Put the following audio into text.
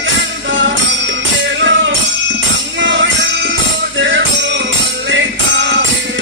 അങ്ങോ.